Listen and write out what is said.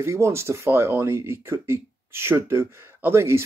If he wants to fight on, he should do. I think he's